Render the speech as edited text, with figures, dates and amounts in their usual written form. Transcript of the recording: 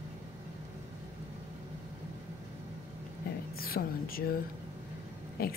Evet, sonuncu.